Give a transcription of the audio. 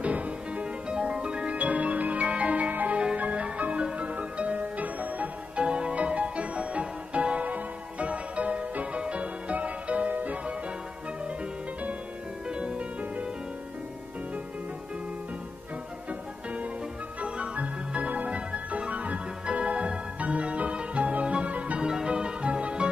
(no speech)